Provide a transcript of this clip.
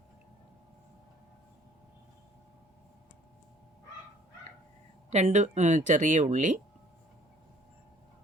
2 ചെറിയ ഉള്ളി.